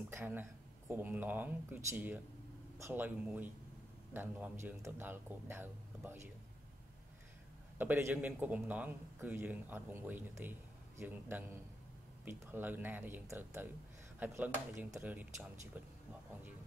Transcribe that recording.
សំខាន់ណាស់គោលបំណងគឺជាផ្លូវមួយដែលនាំយើងទៅដល់គោលដៅរបស់យើង។ ដល់ពេលដែលយើងមានគោលបំណងគឺយើងអត់វង្វេងនោះទេយើងដឹងពីផ្លូវណាដែលយើងត្រូវទៅហើយផ្លូវណាដែលយើងត្រូវរៀបចំជីវិតរបស់ផងយើង។